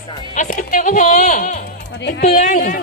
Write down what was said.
เอาเส้นเดียวก็พอ มันเปลือง